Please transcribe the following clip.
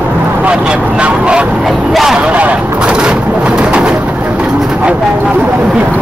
ผู้บาดเจ็บนำออกจากรถได้เลย